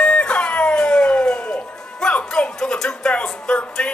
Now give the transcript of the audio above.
Welcome to the 2013